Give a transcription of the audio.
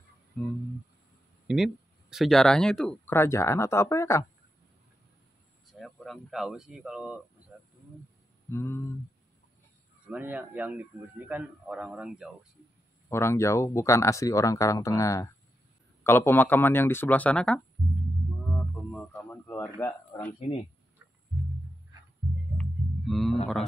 Ini sejarahnya itu kerajaan atau apa ya, Kang? Saya kurang tahu sih kalau masalah itu. Cuman yang dikubur sini kan orang-orang jauh sih. Orang jauh, bukan asli orang Karangtengah. Kalau pemakaman yang di sebelah sana, Kang? Pemakaman keluarga orang sini. Orang.